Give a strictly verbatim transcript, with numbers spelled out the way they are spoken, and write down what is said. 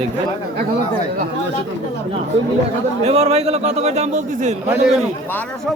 এবার ভাই গুলো কত করে দাম বলতেছেন? বারোশো।